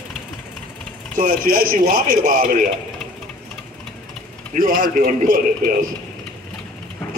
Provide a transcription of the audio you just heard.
So that you actually want me to bother you. You are doing good at this.